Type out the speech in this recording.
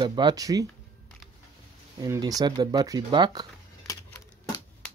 The battery and insert the battery back.